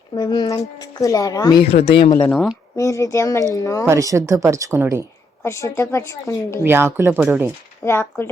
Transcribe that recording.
విమర్శకులారా, మీ హృదయములను మీ హృదయములను పరిశుద్ధపరచుకొనుడి. పరిశుద్ధపరచుకోండి. వ్యాకులపడుడి. వ్యాకుల.